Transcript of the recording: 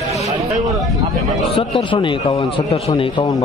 1751, 1751.